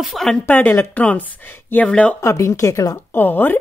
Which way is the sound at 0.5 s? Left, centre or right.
Left.